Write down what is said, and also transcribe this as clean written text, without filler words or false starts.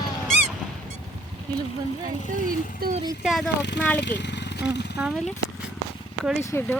ಇಲ್ಲಿಗೆ ಬಂದರೆ ಅಂತೂ ಇಂತೂ ರೀಚ್ ಆದ ಒಕ್ನಾಳಿಗೆ. ಆಮೇಲೆ ಕೋಳಿ ಶೆಡ್ಡು.